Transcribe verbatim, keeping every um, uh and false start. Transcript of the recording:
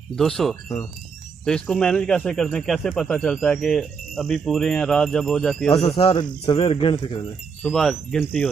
दो सौ। हाँ। तो इसको मैनेज कैसे करते हैं? कैसे पता चलता है कि अभी पूरे हैं? रात जब हो जाती है? अच्छा सर, सवेर गिनती करने। सुबह गिनती।